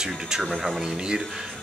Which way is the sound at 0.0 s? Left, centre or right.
Centre.